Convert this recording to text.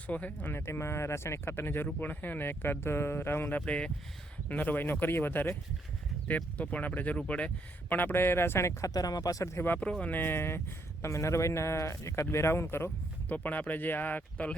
છે અને તેમાં રાસાયણિક ખાતરની જરૂર પણ છે અને એકાદ રાઉન્ડ આપણે નરવાઈનો કરીએ વધારે તે તો પણ આપણે જરૂર પડે. પણ આપણે રાસાયણિક ખાતર આમાં પાછળથી વાપરો અને તમે નરવાઈના એકાદ બે રાઉન્ડ કરો તો પણ આપણે જે આ તલ.